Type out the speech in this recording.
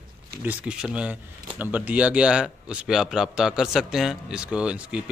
Description में number दिया गया है, उस पर आप राब्ता कर सकते हैं। जिसको इसकी।